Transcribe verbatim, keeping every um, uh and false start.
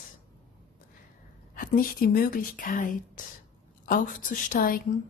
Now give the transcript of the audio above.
hat nicht die Möglichkeit aufzusteigen.